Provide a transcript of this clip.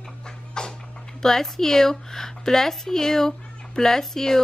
Bless you. Bless you. Bless you.